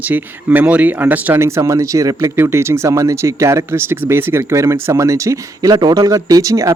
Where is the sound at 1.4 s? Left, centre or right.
Right.